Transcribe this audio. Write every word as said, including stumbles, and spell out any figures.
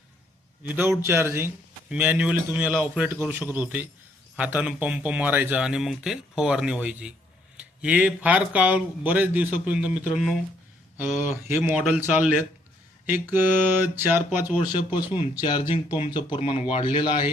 Without charging manually तुम्ही याला operate करू शकत होते. हातानं पंप मारायचा आणि मग ते फवारणी व्हायची. हे फार काळ, बरेच दिवसापर्यंत मित्रांनो, हे मॉडेल चाललेत. एक चार पाच वर्षापासून चार्जिंग पंपचं प्रमाण वाढलेलं आहे.